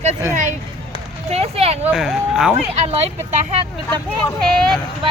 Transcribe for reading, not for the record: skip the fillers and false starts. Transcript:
ก็สิให้เสแสร้งว่า โอ้ย อร่อยเป็นตาฮักเป็นตาแพงแท้ สิว่